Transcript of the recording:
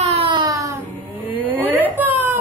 ওরে বাবা।